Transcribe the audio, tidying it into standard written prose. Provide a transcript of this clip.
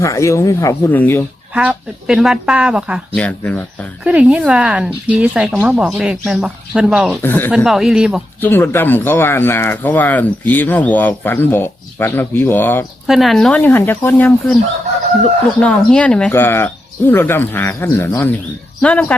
พระอยู่ มีพระผู้หนึ่งอยู่ พระเป็นวัดป่าบ่ค่ะ แม่น เป็นวัดป่า คือได้ยินว่าอันผีใส่ก็มาบอกเลขแม่นบ่ เพิ่นเว้าอีหลีบ่ ซุมรถดำเขาว่าน่ะ เขาว่าผีมาบอก ฝันบอก ฝันว่าผีบอก เพิ่นอันนอนอยู่หั่นจักคนยามคืน ลูกน้องเฮียนี่แหม ก็มีรถดำห้าคันน่ะนอนอยู่หั่น นอนนำกั